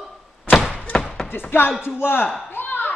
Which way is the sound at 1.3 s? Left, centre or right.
Left.